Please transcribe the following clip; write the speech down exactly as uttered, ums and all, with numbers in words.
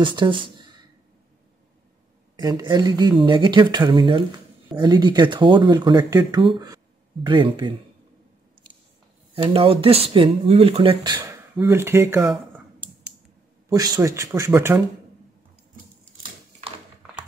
Resistance and L E D negative terminal, L E D cathode will connect it to drain pin. And now this pin we will connect, we will take a push switch, push button.